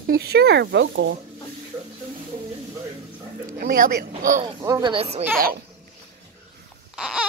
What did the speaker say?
You sure are vocal. Let me help you. Oh, look at this we go.